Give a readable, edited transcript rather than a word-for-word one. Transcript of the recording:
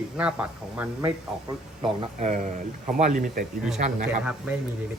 หน้าปัดของมันไม่ออกดอกคำว่า limited edition นะครับ ไม่มี